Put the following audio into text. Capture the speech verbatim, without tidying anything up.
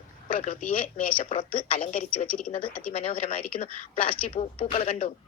പ്രകൃതിയെ മേശപ്പുറത്ത് അലങ്കരിച്ചു വെച്ചിരിക്കുന്നത് അതിമനോഹരമായിരിക്കുന്നു. പ്ലാസ്റ്റിക് പൂ പൂക്കൾ കണ്ടോ?